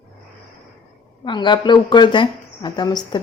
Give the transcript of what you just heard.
वांगं आपलं उकळत आहे आता मस्त.